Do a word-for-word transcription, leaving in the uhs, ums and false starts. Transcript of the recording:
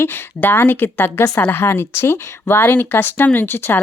దానికి తగ్గ సలహానిచ్చి వారిని కష్టం నుంచి చాలా.